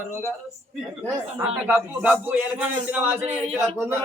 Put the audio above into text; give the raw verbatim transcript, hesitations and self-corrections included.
రోగాలు అంత గబ్బు గబ్బు ఎలక వచ్చిన వాసన ఎలికలు వస్తుంది.